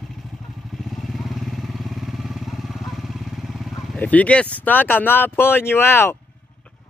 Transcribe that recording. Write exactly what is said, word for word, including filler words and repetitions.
If you get stuck, I'm not pulling you out.